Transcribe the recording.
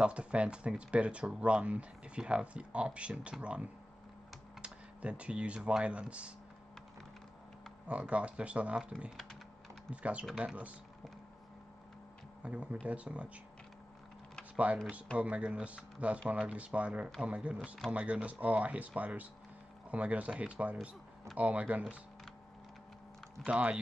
Self-defense, I think it's better to run if you have the option to run than to use violence. Oh gosh, they're still after me. These guys are relentless. Why do you want me dead so much? Spiders. Oh my goodness. That's one ugly spider. Oh my goodness. Oh my goodness. Oh, I hate spiders. Oh my goodness, I hate spiders. Oh my goodness. Die,